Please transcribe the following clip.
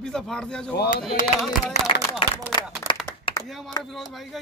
तो फाड़ दिया जो ये हमारे फिरोज भाई का।